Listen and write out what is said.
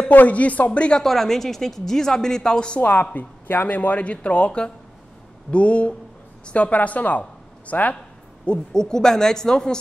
Depois disso, obrigatoriamente, a gente tem que desabilitar o swap, que é a memória de troca do sistema operacional, certo? O Kubernetes não funciona.